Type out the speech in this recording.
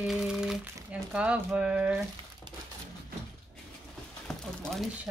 Yang cover. Ug mao ni siya.